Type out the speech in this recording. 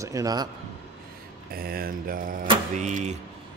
In op, and the